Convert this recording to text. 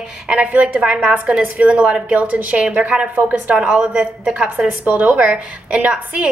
And I feel like Divine Masculine is feeling a lot of guilt and shame. They're kind of focused on all of the cups that have spilled over and not seeing